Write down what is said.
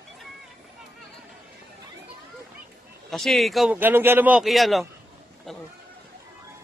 Kasi ikaw, ganun-ganun mo, okay yan, no? Ano?